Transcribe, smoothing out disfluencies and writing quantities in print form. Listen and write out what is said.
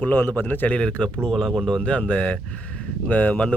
வந்து பார்த்திங்கன்னா செடியில் இருக்கிற புழுவெல்லாம் கொண்டு வந்து அந்த மண்ணு.